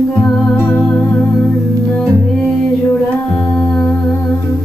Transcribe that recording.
Ganas de llorar.